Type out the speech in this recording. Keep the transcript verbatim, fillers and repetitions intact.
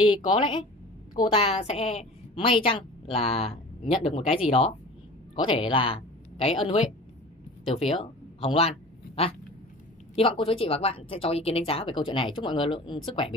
Thì có lẽ cô ta sẽ may chăng là nhận được một cái gì đó, có thể là cái ân huệ từ phía Hồng Loan. À, hy vọng cô chú chị và các bạn sẽ cho ý kiến đánh giá về câu chuyện này. Chúc mọi người luôn sức khỏe.